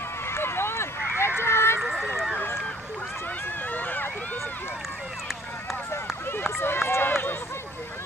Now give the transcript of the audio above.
Good John! Good John!